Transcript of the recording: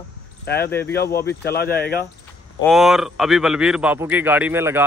Tyre दे दिया, वो अभी चला जाएगा। और अभी बलबीर बापू की गाड़ी में लगा।